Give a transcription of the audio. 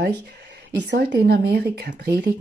Ich sollte in Amerika predigen.